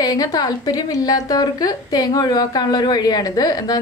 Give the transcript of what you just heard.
തേങ്ങ താല്പര്യമില്ലാത്തവർക്ക് തേങ്ങ ഒഴിവാക്കാനുള്ള ഒരു വഴിയാണിത്. എന്താണെന്ന്